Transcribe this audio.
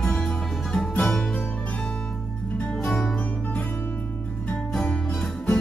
(no speech)